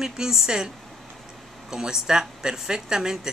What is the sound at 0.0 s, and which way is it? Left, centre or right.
Speech, centre.